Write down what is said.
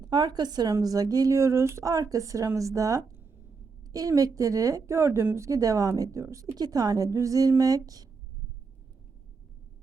Arka sıramıza geliyoruz. Arka sıramızda ilmekleri gördüğümüz gibi devam ediyoruz. 2 tane düz ilmek.